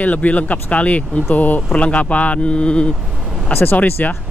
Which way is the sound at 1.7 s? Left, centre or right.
Left.